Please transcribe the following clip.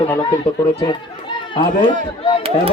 অলঙ্কৃত করেছেন আবেদ।